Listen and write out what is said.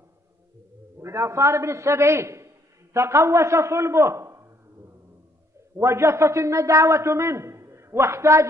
وإذا صار ابن 70 تقوس صلبه وجفت النداوة منه واحتاج.